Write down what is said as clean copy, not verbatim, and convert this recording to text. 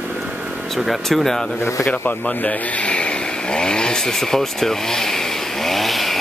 So we got two now. They're going to pick it up on Monday. At least they're supposed to.